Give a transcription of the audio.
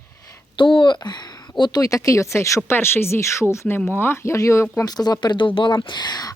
То отой такий оцей, що перший зійшов, нема. Я ж його, як вам сказала, передовбала.